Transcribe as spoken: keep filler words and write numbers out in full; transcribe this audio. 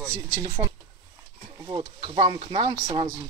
Телефон вот, к вам, к нам сразу.